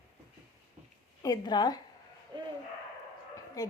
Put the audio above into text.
ಎದ್ರಾ?